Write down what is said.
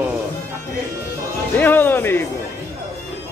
Desenrolou, amigo.